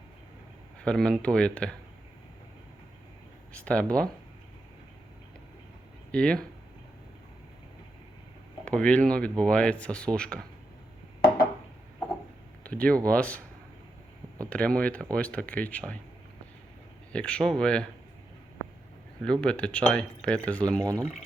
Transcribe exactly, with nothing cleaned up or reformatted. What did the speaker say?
Ферментуєте стебла і повільно відбувається сушка. Тоді у вас отримуєте ось такий чай. Якщо ви любите чай пити з лимоном,